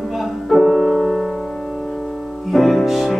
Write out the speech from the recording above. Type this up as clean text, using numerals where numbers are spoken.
はイエ。